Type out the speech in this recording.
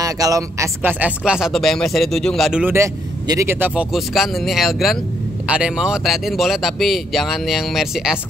Kalau S-Class atau BMW seri 7 nggak dulu deh. Jadi kita fokuskan ini Elgrand. Ada yang mau trade in boleh, tapi jangan yang Mercy S.